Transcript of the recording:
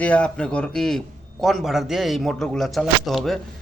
দিয়ে আপনার এই কনভার্টার দিয়ে এই মোটরগুলো চালাতে হবে।